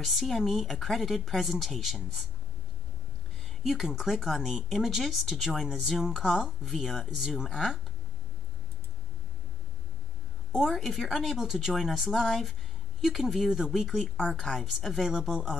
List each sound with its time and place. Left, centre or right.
0.0 s speech: centre
3.4 s speech: centre
7.4 s speech: centre
10.5 s speech: centre
15.1 s speech: centre